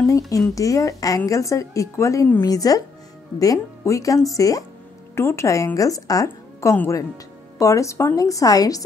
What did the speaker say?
Interior angles are equal in measure, then we can say two triangles are congruent. Corresponding sides